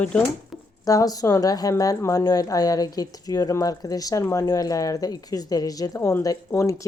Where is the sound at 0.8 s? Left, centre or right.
Left.